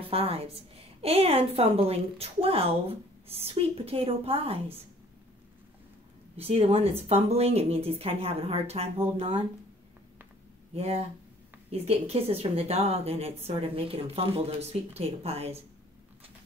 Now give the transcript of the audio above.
Fives and fumbling 12 sweet potato pies. You see the one that's fumbling? It means he's kind of having a hard time holding on. Yeah, he's getting kisses from the dog and it's sort of making him fumble those sweet potato pies.